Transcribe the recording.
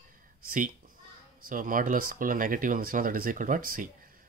C. So மாடுலஸ்க்குள்ளே negative வந்துச்சுன்னா that is equal what? C.